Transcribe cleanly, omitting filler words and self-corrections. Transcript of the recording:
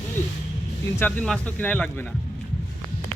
3-4 দিন মাছ তো কেনাই লাগবে না।